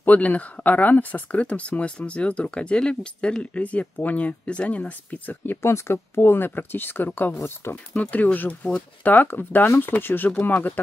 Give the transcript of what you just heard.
Подлинных аранов со скрытым смыслом. Звезды рукоделия, бестселлер из Японии. Вязание на спицах. Японское полное практическое руководство. Внутри уже вот так. В данном случае уже бумага.